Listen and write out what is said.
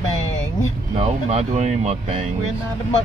No, I'm not doing any mukbangs. We're not a